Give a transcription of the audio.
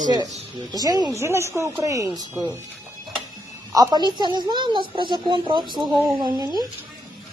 Жіночкою українською. А поліція не знає у нас про закон про обслуговування, ні?